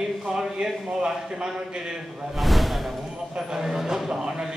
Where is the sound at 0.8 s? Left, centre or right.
Right.